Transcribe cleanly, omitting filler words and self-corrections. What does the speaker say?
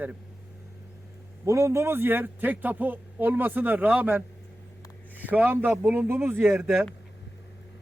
Bulunduğumuz yer tek tapu olmasına rağmen şu anda bulunduğumuz yerde.